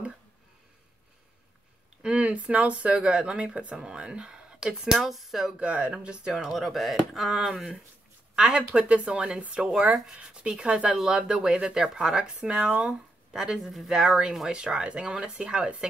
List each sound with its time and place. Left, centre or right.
2.0 s speech: right; by 4.9 s centre
4.9 s speech: centre
5.6 s speech: right
6.0 s speech: centre
6.4 s speech: centre
8.7 s speech: right; by 12.4 s centre
12.4 s speech: right
13.3 s speech: centre
14.5 s speech: centre